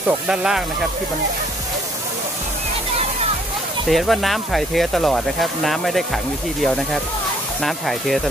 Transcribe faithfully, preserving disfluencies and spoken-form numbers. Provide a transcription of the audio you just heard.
ตกด้านล่างนะครับที่มัน จะเห็นว่าน้ำถ่ายเทตลอดนะครับน้ำไม่ได้ขังอยู่ที่เดียวนะครับ น้ำถ่ายเทต